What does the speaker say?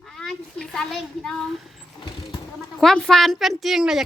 มาขี่ซาเล้งพี่น้อง ความฝันเป็นจริงแล้ว อยาก